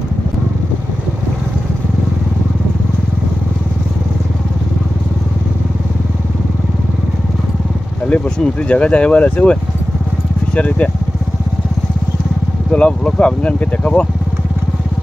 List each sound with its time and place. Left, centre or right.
8.1 s a sound: left
8.6 s speech: centre
12.7 s speech: centre